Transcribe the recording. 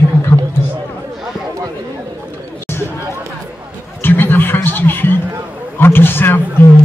You can come, please. To be the first to feed or to serve the.